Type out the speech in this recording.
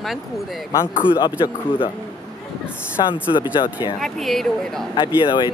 蛮苦的。蛮苦的啊，比较苦的。上次的比较甜。 IPA 的味道。 IPA 的味。